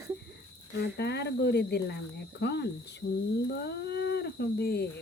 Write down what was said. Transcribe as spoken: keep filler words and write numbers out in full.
আটার গড়ে দিলাম, এখন সুন্দর হবে।